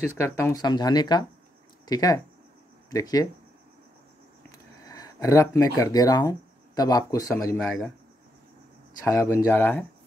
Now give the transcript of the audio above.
कोशिश करता हूँ समझाने का, ठीक है। देखिए रफ मैं कर दे रहा हूँ, तब आपको समझ में आएगा। छाया बन जा रहा है।